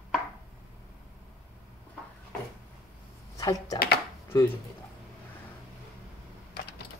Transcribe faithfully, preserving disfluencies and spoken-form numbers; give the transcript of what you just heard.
네, 살짝 조여줍니다.